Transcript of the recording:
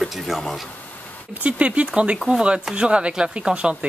L'appétit vient en mangeant. Les petites pépites qu'on découvre toujours avec l'Afrique enchantée.